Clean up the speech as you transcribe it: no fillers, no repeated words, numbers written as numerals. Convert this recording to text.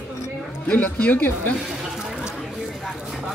You're lucky you get that.